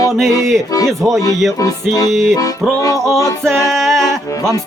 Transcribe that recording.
Ізгої є усі, про оце вам.